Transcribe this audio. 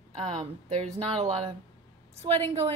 There's not a lot of sweating going